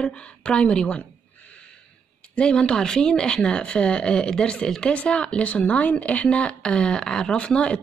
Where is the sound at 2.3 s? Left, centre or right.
Left.